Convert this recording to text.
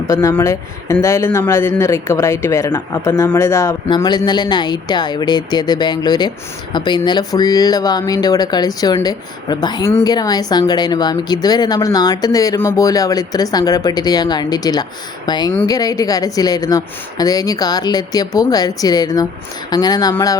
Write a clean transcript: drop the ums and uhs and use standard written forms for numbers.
അപ്പം നമ്മൾ എന്തായാലും നമ്മളതിൽ നിന്ന് റിക്കവറായിട്ട് വരണം. അപ്പം നമ്മൾ ഇന്നലെ നൈറ്റാണ് ഇവിടെ എത്തിയത് ബാംഗ്ലൂർ. അപ്പോൾ ഇന്നലെ ഫുള്ള് വാമീന്റെ കൂടെ കളിച്ചുകൊണ്ട് അവൾ ഭയങ്കരമായ സങ്കടമായിരുന്നു വാമിക്ക്. ഇതുവരെ നമ്മൾ നാട്ടിൽ നിന്ന് വരുമ്പോൾ പോലും അവൾ ഇത്ര സങ്കടപ്പെട്ടിട്ട് ഞാൻ കണ്ടിട്ടില്ല. ഭയങ്കരമായിട്ട് കരച്ചിലായിരുന്നു. അത് കഴിഞ്ഞ് കാറിലെത്തിയപ്പോൾ കരച്ചിലായിരുന്നു. അങ്ങനെ നമ്മൾ.